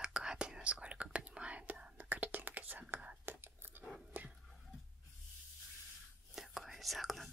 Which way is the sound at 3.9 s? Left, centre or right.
Centre.